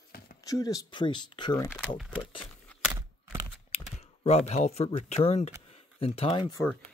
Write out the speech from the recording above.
Judas Priest current output. Rob Halford returned in time for